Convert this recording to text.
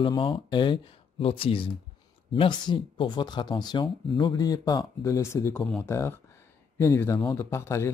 Et l'autisme. Merci pour votre attention. N'oubliez pas de laisser des commentaires, bien évidemment de partager.